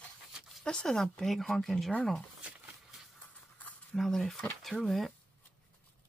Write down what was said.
This is a big honking journal. Now that I flip through it.